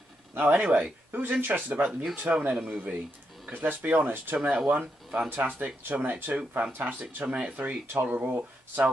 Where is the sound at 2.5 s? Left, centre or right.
Right.